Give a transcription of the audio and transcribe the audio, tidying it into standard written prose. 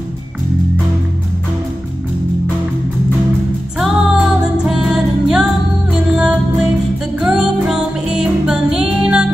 Tall and tan and young and lovely, the girl from Ipanema.